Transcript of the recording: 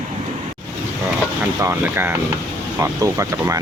ก็ขั้นตอนในการถอดตู้ก็จะประมาณ